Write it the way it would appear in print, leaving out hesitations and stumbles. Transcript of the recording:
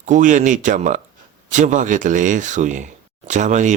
9ရက်နေ့ကျမှကျင်းပခဲ့တယ်လဲဆိုရင်ဂျာမနီ။